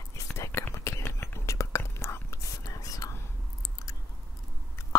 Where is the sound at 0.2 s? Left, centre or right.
Left.